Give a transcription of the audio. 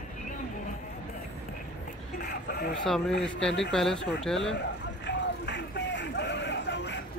वो सामने Scandic palace hotel है।